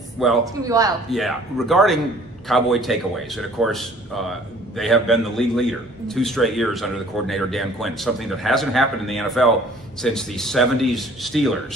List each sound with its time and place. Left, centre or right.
0.2 s a man's voice: centre
1.1 s a man's voice: centre